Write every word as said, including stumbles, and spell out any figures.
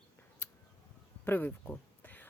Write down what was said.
прививку.